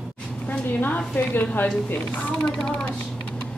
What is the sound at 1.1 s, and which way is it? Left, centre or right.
Speech, left.